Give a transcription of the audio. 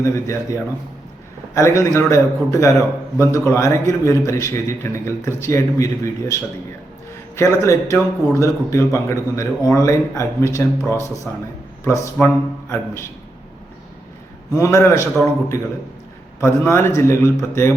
വിദ്യാർത്ഥിയാണോ, അല്ലെങ്കിൽ നിങ്ങളുടെ കൂട്ടുകാരോ ബന്ധുക്കളോ ആരെങ്കിലും ഈ ഒരു പരീക്ഷ എഴുതിയിട്ടുണ്ടെങ്കിൽ തീർച്ചയായിട്ടും ഈ ഒരു വീഡിയോ ശ്രദ്ധിക്കുക. കേരളത്തിൽ ഏറ്റവും കൂടുതൽ കുട്ടികൾ പങ്കെടുക്കുന്ന ഒരു ഓൺലൈൻ അഡ്മിഷൻ പ്രോസസ്സാണ് +1 അഡ്മിഷൻ. 3.5 ലക്ഷത്തോളം കുട്ടികൾ 14 ജില്ലകളിൽ പ്രത്യേകം.